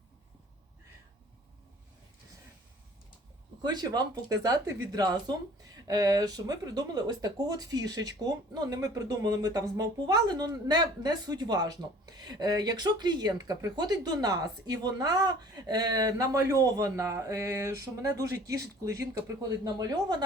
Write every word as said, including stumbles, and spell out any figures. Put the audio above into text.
Хочу вам показати відразу, е, що ми придумали ось таку от фішечку. Ну, не ми придумали, ми там змавпували, але не, не суть важно. Е, Якщо клієнтка приходить до нас і вона е, намальована, е, що мене дуже тішить, коли жінка приходить намальована.